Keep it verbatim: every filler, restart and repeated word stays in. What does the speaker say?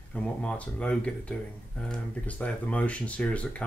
And what Martin Logan are doing, um, because they have the motion series that come.